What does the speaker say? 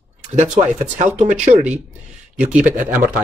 So that's why if it's held to maturity, you keep it at amortized.